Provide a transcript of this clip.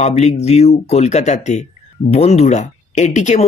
Public view কলকাতাতে। বন্ধুরা, এটিকে।